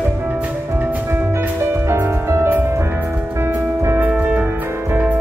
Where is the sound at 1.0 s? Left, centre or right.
Right.